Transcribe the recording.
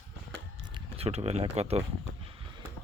ছোটোবেলায় কত।